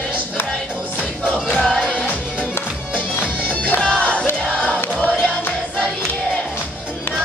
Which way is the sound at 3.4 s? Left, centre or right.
Left.